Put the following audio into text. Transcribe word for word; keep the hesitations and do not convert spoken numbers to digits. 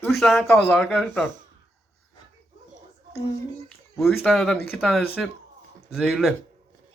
Üç tane kaldı arkadaşlar. Bu üç taneden iki tanesi zehirli.